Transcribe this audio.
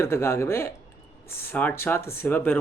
சாட்சாத்.